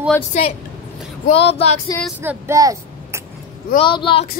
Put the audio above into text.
Would say Roblox is the best. Roblox.